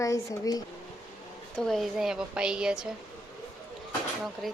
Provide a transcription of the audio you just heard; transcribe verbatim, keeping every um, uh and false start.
Guys, અભી તો guys, અહીંયા પપ્પા આવી ગયા છે નોકરી.